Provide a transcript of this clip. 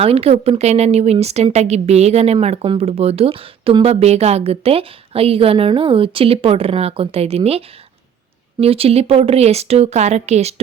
ಮಾವಿನಕಾಯಿ ಉಪ್ಪಿನಕಾಯಿನ ನೀವು ಇನ್ಸ್ಟೆಂಟಾಗಿ ಬೇಗನೆ ಮಾಡ್ಕೊಂಬಿಡ್ಬೋದು, ತುಂಬ ಬೇಗ ಆಗುತ್ತೆ. ಈಗ ನಾನು ಚಿಲ್ಲಿ ಪೌಡ್ರನ್ನ ಹಾಕ್ಕೊತಾ ಇದ್ದೀನಿ. ನೀವು ಚಿಲ್ಲಿ ಪೌಡ್ರ್ ಎಷ್ಟು ಖಾರಕ್ಕೆ ಎಷ್ಟು.